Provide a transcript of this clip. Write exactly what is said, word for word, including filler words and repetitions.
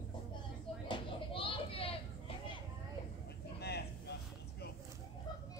Walk it. Right to the mask, Josh. Let's go.